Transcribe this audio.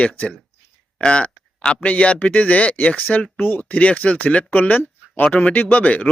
XL। আপনি ইআরপিতে যে XL two 3XL select করলেন, অটোমেটিকভাবে।